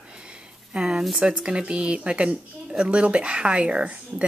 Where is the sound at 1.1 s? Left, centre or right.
Centre.